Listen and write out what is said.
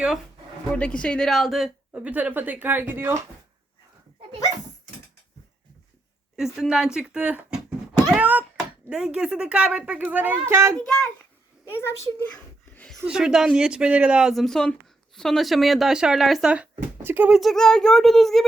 Buradaki şeyleri aldı. Öbür tarafa tekrar gidiyor. Üstünden çıktı. Ve hop! Dengesini kaybetmek üzereyken. Hadi gel. Teyzem şimdi. Şuradan geçmeleri lazım. Son aşamaya da aşarlarsa çıkabilecekler gördüğünüz gibi.